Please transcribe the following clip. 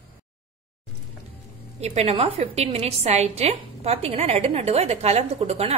இப்போ நம்ம 15 மினிட்ஸ் ஆயிட்டு பார்த்தீங்கன்னா நடு நடுவாக இதை கலந்து கொடுக்கணும்.